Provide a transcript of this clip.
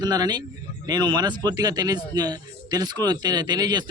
నేను మనస్ఫూర్తిగా తెలియజేస్తున్నాను.